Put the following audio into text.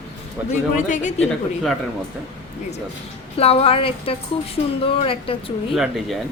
2 ভরি থেকে 3 ভরি। ফ্ল্যাটের মধ্যে ফ্লাওয়ার একটা খুব সুন্দর একটা চুড়ি, ফ্ল্যাট ডিজাইন।